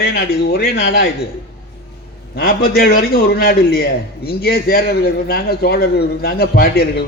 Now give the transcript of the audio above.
நாடு. இது ஒரே நாடா? இது 47 வரைக்கும் ஒரு நாடு இல்லையே. இங்கே சேரர்கள் இருந்தாங்க, சோழர்கள் இருந்தாங்க, பாண்டியர்கள்.